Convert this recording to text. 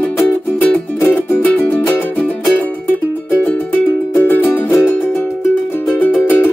(no speech)